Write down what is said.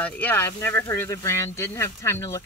Yeah, I've never heard of the brand. Didn't have time to look.